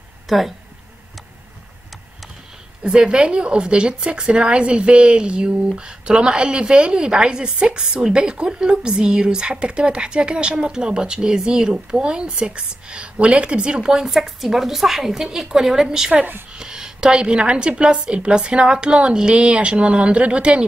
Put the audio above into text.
طيب، the value of digit 6، أنا عايز ال value، طالما قال لي value يبقى عايز ال 6 والباقي كله ب zeros. حتى اكتبها تحتيها كده عشان ما تلخبطش، اللي هي 0.6، ولا اكتب 0.60 برضو صح، الاثنين equal يا ولاد، مش فارقه. طيب، هنا عندي plus، ال plus هنا عطلان ليه؟ عشان 110.